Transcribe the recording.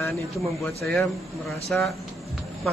Itu membuat saya merasa.